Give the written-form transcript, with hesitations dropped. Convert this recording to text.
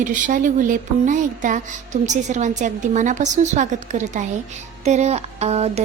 वृषाली घुले पुन्हा एकदा तुमचे सर्वांचे अगदी मनापासून स्वागत करत आहे. तर.